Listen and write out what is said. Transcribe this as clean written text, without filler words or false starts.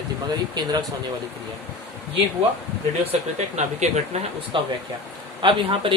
मगर ये केंद्रक से होने वाली क्रिया। ये हुआ रेडियो सक्रियता एक नाभिकीय घटना है, उसका व्याख्या। अब यहाँ पर।